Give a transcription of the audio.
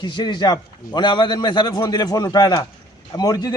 কিসের হিসাব? মানে আমাদের মেসাবে ফোন দিলে ফোন উঠায় না। মসজিদে।